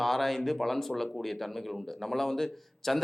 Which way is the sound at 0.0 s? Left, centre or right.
Centre.